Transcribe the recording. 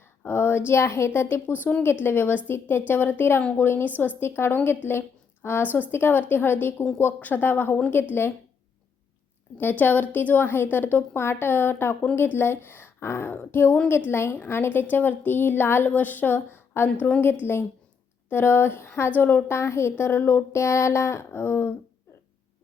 जे आहे तर ते पुसून घेतले व्यवस्थित. त्याच्यावरती रांगोळीने स्वस्तिक काढून घेतले. स्वस्तिकावरती हळदी कुंकू अक्षता वाहून घेतले. त्याच्यावरती जो आहे तर तो पाट टाकून घेतला आहे, ठेवून घेतला आहे आणि त्याच्यावरती लाल वस्त्र अंथरून घेतलं आहे. तर हा जो लोटा आहे तर लोट्याला.